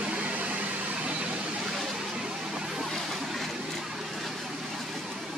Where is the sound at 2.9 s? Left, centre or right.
Centre.